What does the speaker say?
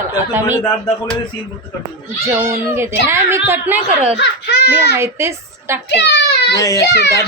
आता मी दात दाखवलेले सीन फक्त कट. जेवून घेते. नाही, मी कट नाही करत, मी आहे तेच टाकते. नाही, असे दात.